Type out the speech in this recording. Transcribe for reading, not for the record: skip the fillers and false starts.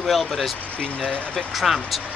Well, but it's been a bit cramped.